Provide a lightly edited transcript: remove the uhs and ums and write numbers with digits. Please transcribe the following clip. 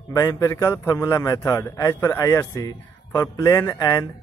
By empirical formula method as per IRC for plane and